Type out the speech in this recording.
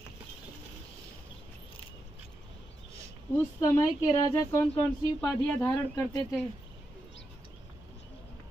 उस समय के राजा कौन कौन सी उपाधियां धारण करते थे?